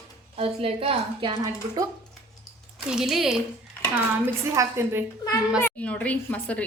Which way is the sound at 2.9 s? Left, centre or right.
Centre.